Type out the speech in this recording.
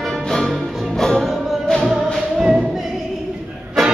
Would you come along with me?